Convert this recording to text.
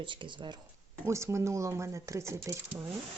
Зверху. Ось минуло у мене 35 хвилин.